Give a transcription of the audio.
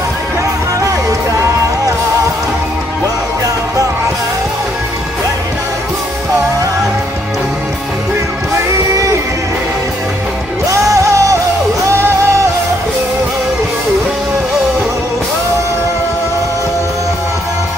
عليك.